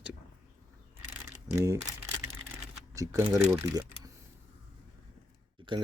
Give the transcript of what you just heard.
ഇനി ചിക്കൻ കറി പൊട്ടിക്കാം. ചിക്കൻ.